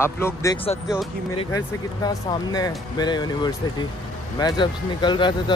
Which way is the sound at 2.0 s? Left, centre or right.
Centre.